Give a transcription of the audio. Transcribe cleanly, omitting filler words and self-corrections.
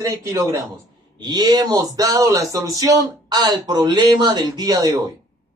Kilogramos. Y hemos dado la solución al problema del día de hoy.